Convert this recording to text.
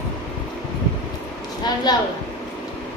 छान लागला.